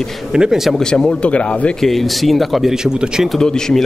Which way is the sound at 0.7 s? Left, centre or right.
Centre.